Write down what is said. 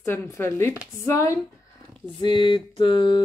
Verliebt sein. Sieht.